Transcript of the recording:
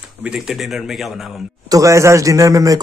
अभी देखते हैं डिनर में क्या बना हम। तो गाइस आज डिनर में मेरे को।